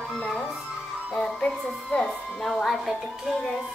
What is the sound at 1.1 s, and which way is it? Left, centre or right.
Speech, centre.